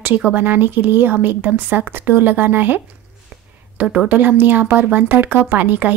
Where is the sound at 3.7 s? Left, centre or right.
Right.